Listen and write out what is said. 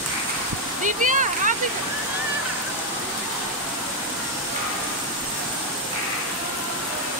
दिव्या आप।